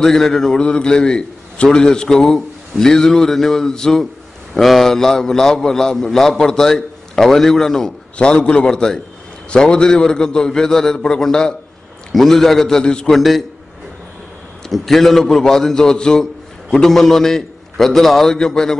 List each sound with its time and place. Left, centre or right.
0.0 s a man's voice: centre
8.2 s a man's voice: centre
13.1 s a man's voice: centre
14.7 s a man's voice: centre